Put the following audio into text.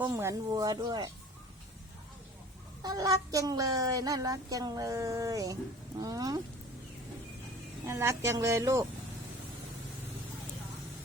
เหมือนวัวด้วย น่ารักจังเลย น่ารักจังเลย น่ารักจังเลยลูก